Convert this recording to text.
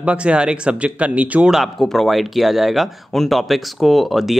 लगभग से हर एक सब्जेक्ट का निचोड़ आपको प्रोवाइड किया जाएगा, उन टॉपिक्स को दिया।